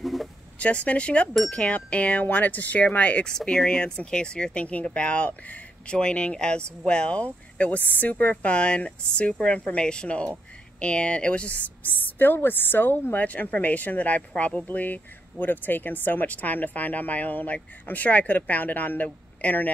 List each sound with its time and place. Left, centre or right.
0.0 s a sound: centre
0.6 s a woman's voice: left
3.3 s a woman's voice: centre